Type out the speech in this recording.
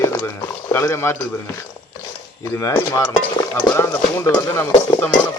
பாருங்க, கலரே மாற்றுது பாருங்க. இது மாதிரி மாறணும். அப்போ தான் அந்த பூண்டு வந்து நமக்கு சுத்தமான.